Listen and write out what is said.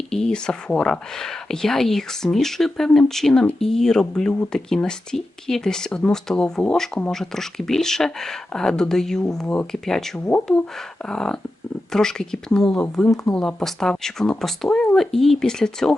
І сафора. Я їх змішую певним чином і роблю такі настійки, десь одну столову ложку, може трошки більше, додаю в кип'ячу воду, трошки кипнуло, вимкнула, поставила, щоб воно постояло, і після цього.